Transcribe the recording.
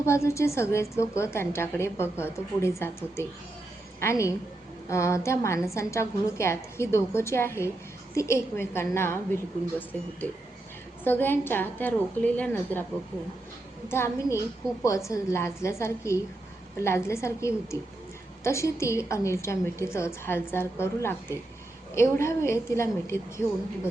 आजूबाजूचे सगळेच लोक त्यांच्याकडे बघत पुढे जात होते आणि त्या माणसांच्या घोळक्यात ही दोघं जी आहे ती एकमेकांना बिलगून बसले होते. सगळ्यांच्या त्या रोखलेल्या नजरा बघून दामिनी खूपच लाजल्यासारखी होती. तशी ती अनिलच्या मिठीतच हालचाल करू लागते. एवढा वेळ तिला मिठीत घेऊन.